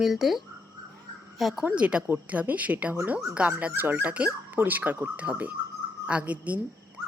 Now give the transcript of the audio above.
মেলতে। এখন যেটা করতে হবে সেটা হলো গামলার জলটাকে পরিষ্কার করতে হবে। আগের দিন।